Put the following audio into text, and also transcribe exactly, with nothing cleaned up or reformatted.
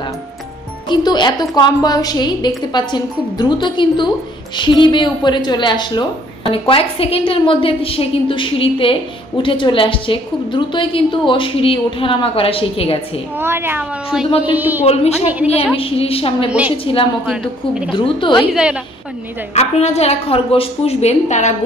কিন্তু এত কম বয়সেই দেখতে পাচ্ছেন খুব দ্রুত কিন্তু সিঁড়ি বেয়ে উপরে চলে আসলো, মানে কয়েক সেকেন্ডের মধ্যে সে কিন্তু সিঁড়িতে উঠে চলে আসছে। খুব দ্রুতই কিন্তু ও সিঁড়ি ওঠানামা করা শিখে গেছে। শুধুমাত্র একটু কলমি শাক নিয়ে আমি সিঁড়ির সামনে বসেছিলাম, ও কিন্তু খুব দ্রুতই। আপনারা যারা খরগোশ পুষবেন তারা।